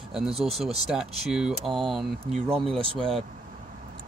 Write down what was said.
And there's also a statue on New Romulus where